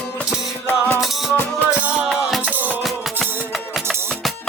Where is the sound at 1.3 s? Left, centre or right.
Left.